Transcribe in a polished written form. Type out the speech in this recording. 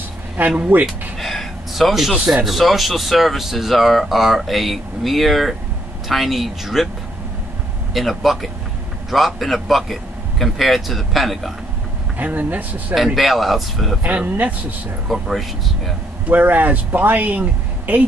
And WIC, Social services are a mere tiny drip in a bucket, drop in a bucket compared to the Pentagon. And the necessary. And bailouts for necessary corporations. Yeah. Whereas buying